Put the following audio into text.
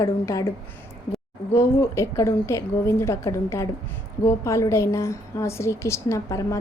ఉంటాడు. గోవు ఎక్కడుంటే గోవిందుడు అక్కడుంటాడు. గోపాలుడైన ఆ శ్రీకృష్ణ.